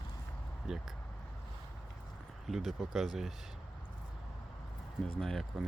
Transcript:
Як люди показують. Не знаю, як вони.